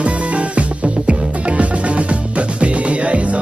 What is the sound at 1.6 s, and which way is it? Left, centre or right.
Music, right.